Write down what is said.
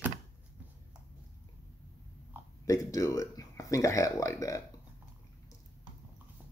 They could do it. I think I had like that.